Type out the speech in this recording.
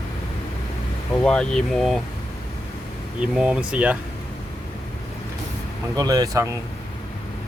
เพราะว่าอีโมมันเสีย มันก็เลยสั่ง